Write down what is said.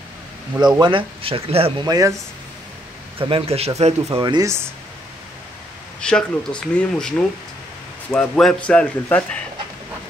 ملونة شكلها مميز، كمان كشافات وفوانيس، شكل وتصميم وجنوط وأبواب سهلة الفتح.